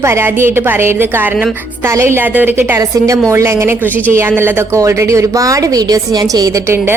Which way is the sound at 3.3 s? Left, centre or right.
Right.